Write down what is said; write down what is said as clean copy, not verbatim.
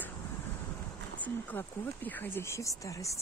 Маклакова, переходящий в старость.